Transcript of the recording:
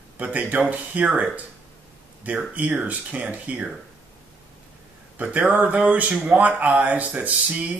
But they don't hear it. Their ears can't hear. But there are those who want eyes that see.